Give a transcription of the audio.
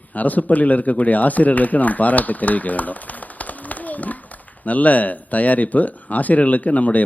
அரசு பள்ளியில் இருக்கக்கூடிய ஆசிரியர்களுக்கு நாம் பாராட்டு தெரிவிக்க வேண்டும். நல்ல தயாரிப்பு. ஆசிரியர்களுக்கு நம்முடைய.